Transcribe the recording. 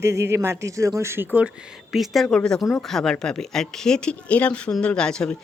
ধীরে ধীরে মাটিতে যখন শিকড় বিস্তার করবে তখন ও খাবার পাবে, আর খেয়ে ঠিক এরম সুন্দর গাছ হবে।